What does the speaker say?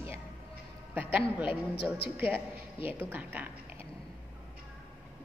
Bahkan mulai muncul juga yaitu KKN.